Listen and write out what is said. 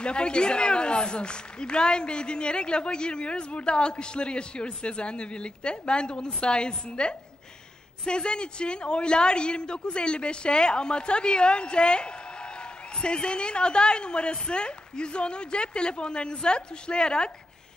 Lafa Herkese Allah girmiyoruz. razı olsun. İbrahim Bey'i dinleyerek lafa girmiyoruz. Burada alkışları yaşıyoruz Sezen'le birlikte. Ben de onun sayesinde. Sezen için oylar 29.55'e ama tabii önce Sezen'in aday numarası 110'u cep telefonlarınıza tuşlayarak.